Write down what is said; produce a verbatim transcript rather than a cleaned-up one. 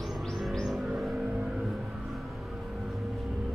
(no speech)